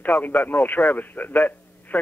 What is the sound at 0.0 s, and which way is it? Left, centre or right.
A man's voice, left.